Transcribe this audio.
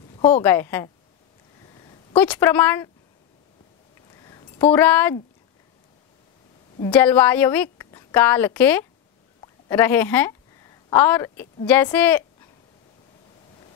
हो गए हैं। कुछ प्रमाण पूरा जलवायविक काल के रहे हैं और जैसे।